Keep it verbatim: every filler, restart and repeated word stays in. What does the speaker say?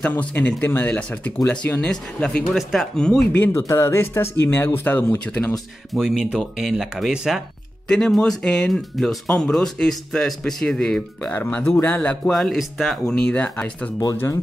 Estamos en el tema de las articulaciones. La figura está muy bien dotada de estas y me ha gustado mucho. Tenemos movimiento en la cabeza. Tenemos en los hombros esta especie de armadura, la cual está unida a estas ball joints.